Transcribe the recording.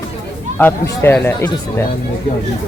60 TL ikisi de.